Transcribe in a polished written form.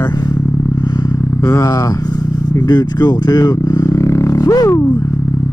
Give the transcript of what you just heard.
Dude's cool too. Woo!